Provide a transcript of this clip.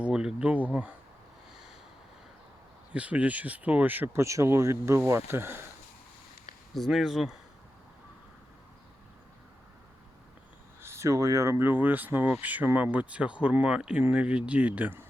Доволі довго. І судячи з того, що почало відбивати знизу, з цього я роблю висновок, що, мабуть, ця хурма і не відійде.